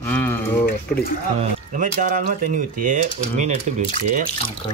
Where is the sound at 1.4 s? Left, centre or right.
Right.